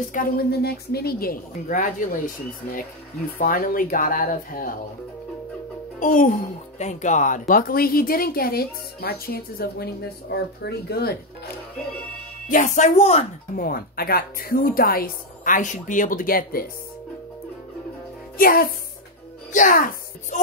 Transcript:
Just gotta win the next mini game. Congratulations, Nick. You finally got out of hell. Oh, thank God. Luckily, he didn't get it. My chances of winning this are pretty good. Yes, I won! Come on, I got 2 dice. I should be able to get this. Yes! Yes! It's